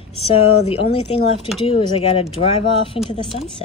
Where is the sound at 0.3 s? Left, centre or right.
Left.